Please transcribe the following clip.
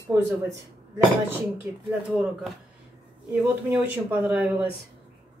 Использовать для начинки, для творога. И вот мне очень понравилось.